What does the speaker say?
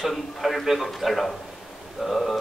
1,800억 달러.